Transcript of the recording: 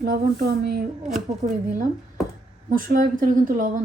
লবণটাও আমি অল্প করে দিলাম। মশলার ভিতরে কিন্তু লবণ।